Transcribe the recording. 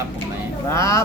ผมไหม รับ